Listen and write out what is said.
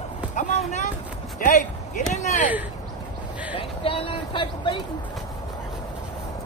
Come on now. Jake, get in there. Can't stand there and take a beating.